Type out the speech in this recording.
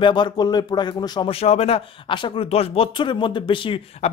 ব্যবহার করলে প্রোডাক্টের কোনো সমস্যা হবে না। আশা করি 10 বছরের মধ্যে বেশি।